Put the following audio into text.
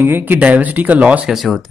कि डाइवर्सिटी का लॉस कैसे होता है।